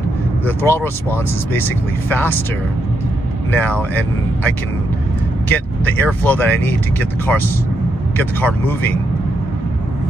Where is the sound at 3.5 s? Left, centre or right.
Centre.